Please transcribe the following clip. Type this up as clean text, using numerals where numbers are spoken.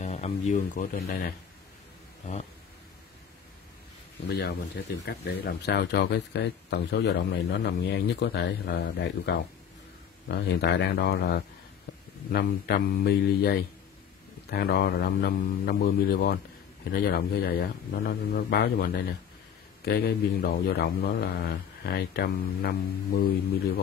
Âm dương của trên đây nè. Đó. Bây giờ mình sẽ tìm cách để làm sao cho cái tần số dao động này nó nằm ngang nhất có thể là đạt yêu cầu. Đó, hiện tại đang đo là 500 mili giây, thang đo là 50 mV, thì nó dao động như vậy á, nó báo cho mình đây nè. Cái biên độ dao động nó là 250 mV.